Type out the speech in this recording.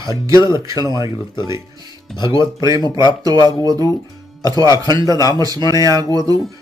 ಭಾಗ್ಯದ ಲಕ್ಷಣವಾಗಿರುತ್ತದೆ. ಭಗವತ್ ಪ್ರೇಮ ಪ್ರಾಪ್ತವಾಗುವುದು ಅಥವಾ ಅಖಂಡ ನಾಮಸ್ಮರಣೆಯಾಗುವುದು.